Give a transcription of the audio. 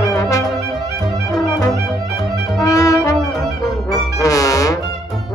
(no speech)